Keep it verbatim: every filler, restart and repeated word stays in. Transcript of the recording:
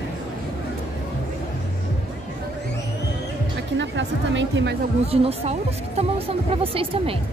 Aqui na praça também tem mais alguns dinossauros que estamos mostrando pra vocês também.